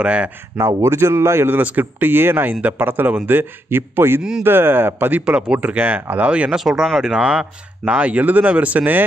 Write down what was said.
நான் ஒரிஜினலாக எழுதின ஸ்கிரிப்டையே நான் இந்த படத்தில் வந்து இப்போ இந்த பதிப்பில் போட்டிருக்கேன். அதாவது என்ன சொல்கிறாங்க அப்படின்னா, நான் எழுதின வெர்ஷனே.